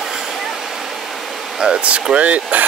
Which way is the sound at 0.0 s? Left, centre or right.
Centre.